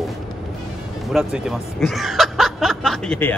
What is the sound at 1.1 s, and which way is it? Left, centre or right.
Speech, centre.